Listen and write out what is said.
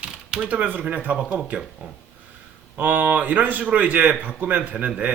포인터 변수로 그냥 다 바꿔볼게요. 이런 식으로 이제 바꾸면 되는데.